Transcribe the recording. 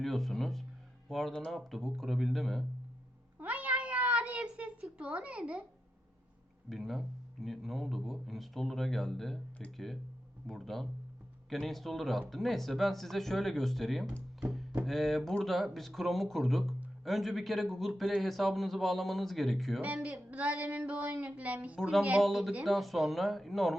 Biliyorsunuz. Bu arada ne yaptı bu? Kurabildi mi? Ay ay ay diye bir ses çıktı. O neydi? Bilmem. Ne oldu bu? Installer'a geldi. Peki. Buradan. Gene installer'a attı. Neyse, ben size şöyle göstereyim. Burada biz Chrome'u kurduk. Önce bir kere Google Play hesabınızı bağlamanız gerekiyor. Ben daha demin bir oyun yüklemiştim. Buradan Gel bağladıktan sonra normal.